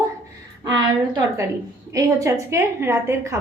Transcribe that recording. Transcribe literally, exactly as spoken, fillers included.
আর তরকারি। এই হচ্ছে আজকে রাতের খাবার।